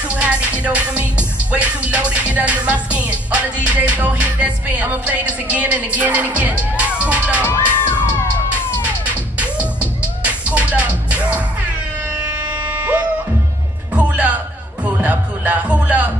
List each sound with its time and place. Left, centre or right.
0.1 s music: centre
7.4 s music: left
8.8 s music: centre
12.3 s a sound: centre
13.9 s music: centre